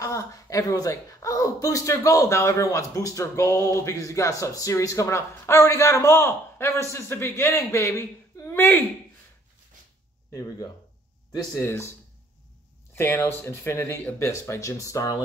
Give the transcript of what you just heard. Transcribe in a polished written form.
Everyone's like, oh, Booster Gold. Now everyone wants Booster Gold because you got some series coming out. I already got them all ever since the beginning, baby. Me. Here we go. This is Thanos Infinity Abyss by Jim Starlin.